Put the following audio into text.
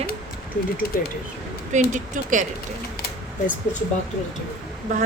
22 ক্যারেটের। 22 ক্যারেটের। প্রাইস পড়ছে 72,000 টাকা।